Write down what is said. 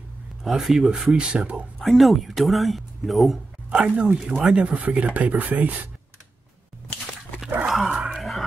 I offer you a free sample. I know you, don't I? No. I know you. I never forget a paper face.